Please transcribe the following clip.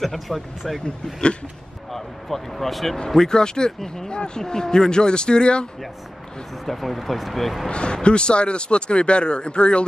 That's fucking sick. We fucking crushed it. We crushed it? Mm-hmm. You enjoy the studio? Yes. This is definitely the place to be. Whose side of the split's gonna be better? Imperial